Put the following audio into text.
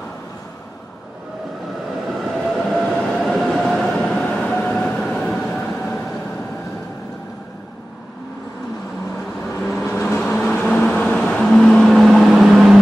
(no speech)